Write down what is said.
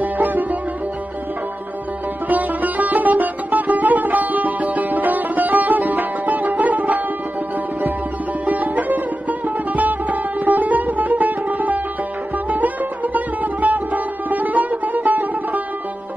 (no speech)